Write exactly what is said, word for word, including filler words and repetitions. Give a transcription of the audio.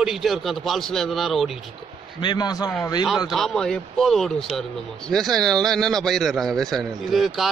ஓடிக்கிட்டே இருக்கும். அந்த ஃபால்ஸில் எந்த நேரம் ஓடிக்கிட்டு இருக்கும். மே மாதம் வெயில் காலத்தில். ஆமாம், எப்போதும் ஓடும் சார் இந்த மாதம். விவசாய நிலம்னா என்னென்ன பயிரிடுறாங்க விவசாய நிலத்துல? இது.